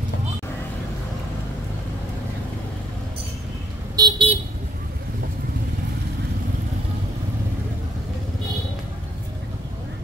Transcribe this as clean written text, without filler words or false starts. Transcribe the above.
(no speech)